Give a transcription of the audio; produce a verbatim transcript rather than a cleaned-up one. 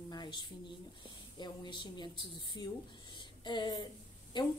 Mais fininho, é um enchimento de fio. Uh, é um